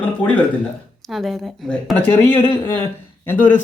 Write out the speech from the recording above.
പൊടി വരത്തില്ല. അതെ അതെ. അതെ. ചെറിയൊരു എന്തോ ഒരു.